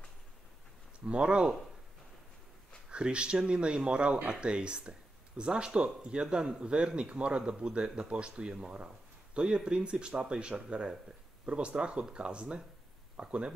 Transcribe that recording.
Moral hrišćanina i moral ateiste. Zašto jedan vernik mora da poštuje moral? To je princip štapa i šargarepe. Prvo, strah od kazne. Ako ne